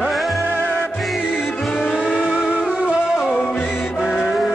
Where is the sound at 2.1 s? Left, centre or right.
Centre.